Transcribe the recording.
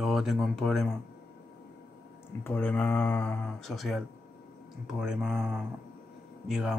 Yo tengo un problema social, un problema, digamos.